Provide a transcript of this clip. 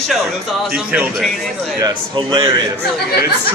Show. It was awesome. He killed it. Entertaining, like, Yes, hilarious. Really good, really good. And it's